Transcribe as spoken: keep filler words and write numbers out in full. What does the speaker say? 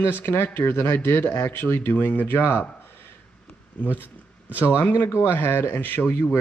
This connector than I did actually doing the job. With, so I'm gonna go ahead and show you where.